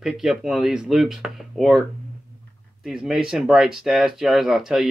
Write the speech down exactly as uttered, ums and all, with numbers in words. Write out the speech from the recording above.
Pick you up one of these loops or these Mason Bright stash jars. I'll tell you.